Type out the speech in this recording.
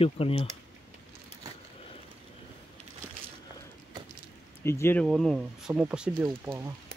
В корнях. И дерево, ну, само по себе упало.